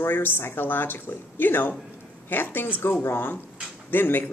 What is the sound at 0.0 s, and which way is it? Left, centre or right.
Speech, left.